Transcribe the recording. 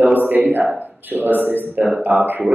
Those data to assist the